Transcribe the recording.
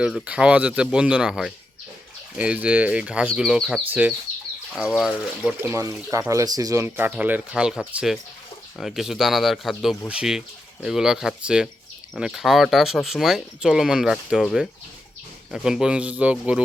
খাওয়া যাতে বন্ধ না হয়। এই যে এই ঘাসগুলো খাচ্ছে, আবার বর্তমান কাঁঠালের সিজন, কাঁঠালের খাল খাচ্ছে, কিছু দানাদার খাদ্য, ভুসি এগুলো খাচ্ছে। মানে খাওয়াটা সবসময় চলমান রাখতে হবে। এখন পর্যন্ত গরু।